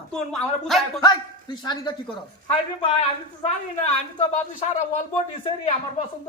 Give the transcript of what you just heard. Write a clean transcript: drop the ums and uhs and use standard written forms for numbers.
তোর আমার বুঝায়। হাই, তুই শাড়িটা কি করস? হাই রে ভাই, আমি তো জানি না, আমি তো ভাবছি সারা ওয়াল বডি সেরি আমার পছন্দ।